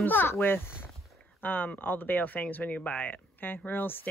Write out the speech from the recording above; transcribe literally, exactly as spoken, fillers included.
With um, all the Baofengs when you buy it. Okay, real standard.